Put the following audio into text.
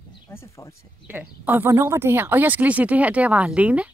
Og så fortsatte vi. Ja. Og hvornår var det her? Og jeg skal lige sige, at det her, det var Lene.